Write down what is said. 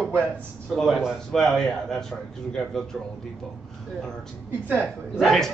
West. For the West. Well, yeah, that's right, because we got Victor Oladipo on our team. Exactly. Right.